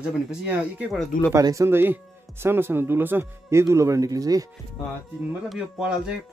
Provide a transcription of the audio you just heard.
भनेपछि यहाँ एक एकवटा दुलो पारेको छ नि त, यी सानो सानो दुलो छ, यही दुलोबाट निक्लिन्छ कि। मतलब यो पराल चाहिँ।